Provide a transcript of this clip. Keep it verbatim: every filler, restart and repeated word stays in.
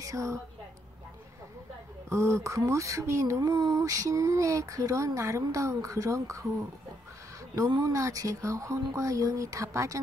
그래서 어, 그 모습이 너무 신의 그런 아름다운 그런 그 너무나 제가 혼과 영이 다 빠져.